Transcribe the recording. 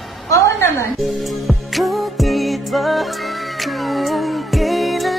Oo naman. Bakit ba kung kailan